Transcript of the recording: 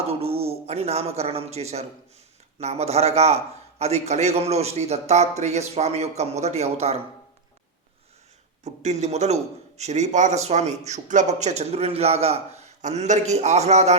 అని నామకరణం చేశారు. నామధారగా అది కలియుగంలో శ్రీ దత్తాత్రేయ స్వామి యొక్క మొదటి అవతారం. పుట్టింది మొదలు శ్రీపాదస్వామి శుక్లపక్ష చంద్రునిలాగా అందరికీ ఆహ్లాదాన్ని.